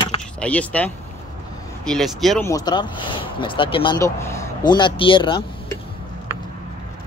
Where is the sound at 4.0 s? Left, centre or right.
Centre.